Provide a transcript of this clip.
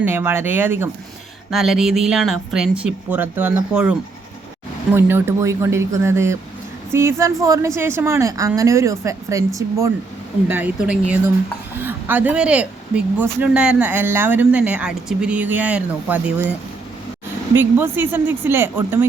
വളരെയധികം നല്ല രീതിയിലാണ് ഫ്രണ്ട്ഷിപ്പ് പുറത്തു വന്നപ്പോഴും മുന്നോട്ട് പോയിക്കൊണ്ടിരിക്കുന്നത്. സീസൺ 4-ന് ശേഷമാണ് അങ്ങനെ ഒരു ഫ്രണ്ട്ഷിപ്പ് ബോണ്ട് ഉണ്ടായി തുടങ്ങിയതും. അതുവരെ ബിഗ് ബോസിലുണ്ടായിരുന്ന എല്ലാവരും തന്നെ അടിച്ചു പിരിയുകയായിരുന്നു പതിവ്. Big boss season 6-ലെ ഒട്ടുമിക്ക